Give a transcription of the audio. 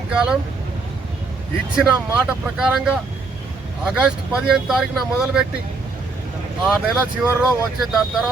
కాలం ఇచ్చిన మాట ప్రకారంగా ఆగస్టు 15 తారీఖున మొదలుపెట్టి ఆ నెల చివరిలో వచ్చే దాని తర్వాత.